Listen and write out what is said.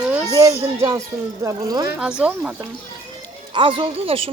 Verdim Cansu'nu da bunu. Az olmadı mı? Az oldu da şu.